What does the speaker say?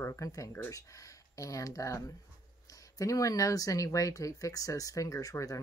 Broken fingers. And if anyone knows any way to fix those fingers where they're